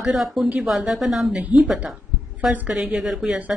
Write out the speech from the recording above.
अगर आपको उनकी वालदा का नाम नहीं पता, फर्ज करें कि अगर कोई ऐसा